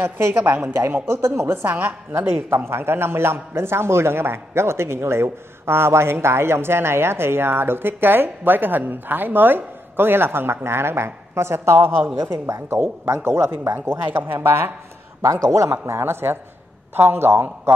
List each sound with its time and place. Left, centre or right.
0.3 s a woman's voice: right
1.0 s speech: right
1.7 s a woman's voice: right
2.5 s a man's voice: right
15.2 s a man's voice: right
15.8 s a man's voice: right